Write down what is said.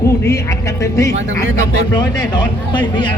คู่นี้อัดกันเต็มที่อัดกันเต็มร้อยแน่นอนไม่มี